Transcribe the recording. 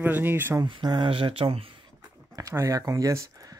Najważniejszą rzeczą, jaką jest,